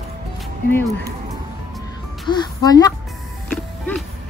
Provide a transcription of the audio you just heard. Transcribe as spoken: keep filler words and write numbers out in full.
Ini, ah, banyak. Hmm.